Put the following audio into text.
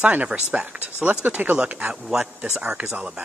Sign of respect. So let's go take a look at what this ark is all about.